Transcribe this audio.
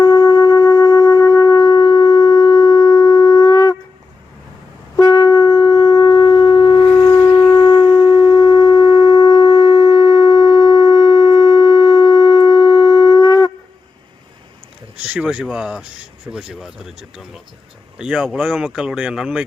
சிவ சிவா சிவ சிவா. திருச்சிற்றம்பலம். ஐயா, உலக மக்களுடைய நன்மை.